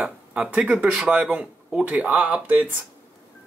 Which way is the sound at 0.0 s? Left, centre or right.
Centre.